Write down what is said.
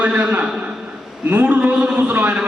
అన్న 3 రోజులు కూర్చున్నాం ఆయన.